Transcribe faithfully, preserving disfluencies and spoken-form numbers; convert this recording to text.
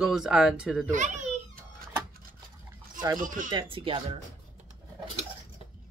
Goes onto the door. So I will put that together.